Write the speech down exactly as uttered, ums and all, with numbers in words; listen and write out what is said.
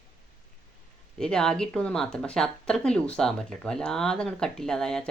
ഇത് രാഗി ഇട്ടു എന്ന് മാത്രം, പക്ഷെ അത്രയ്ക്ക് ലൂസാകാൻ പറ്റില്ല കേട്ടോ. വല്ലാതെ അങ്ങോട്ട് കട്ടില്ലാതായാൽ.